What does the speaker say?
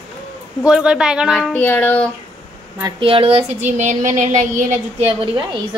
ଗୋଲ ଗୋଲ ବାଇଗଣ, ମାଟି ଆଳୁ ଆସିଛି। ମେନ୍ ମେନ୍ ହେଲା ଇଏ ହେଲା ଜୁତିଆ ପରିବା ଏଇ।